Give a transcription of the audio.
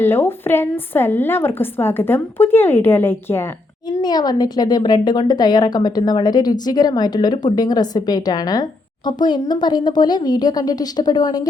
Hello friends, എല്ലാവർക്കും സ്വാഗതം പുതിയ വീഡിയോയിലേക്ക്. ഇന്ന് ഞാൻ വന്നിട്ടുള്ളത് ബ്രെഡ് കൊണ്ട് തയ്യാറാക്കാൻ പറ്റുന്ന വളരെ രുചികരമായിട്ടുള്ളൊരു പുഡിംഗ് റെസിപ്പി ആയിട്ടാണ്. അപ്പോൾ എന്നും പറയുന്ന പോലെ വീഡിയോ കണ്ടിട്ട് ഇഷ്ടപ്പെടുവാണെങ്കിൽ